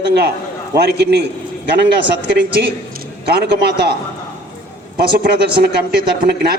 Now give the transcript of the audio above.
విధంగా వారికి ఘనంగా సత్కరించి కానుకమాత పశు ప్రదర్శన కమిటీ తరఫున.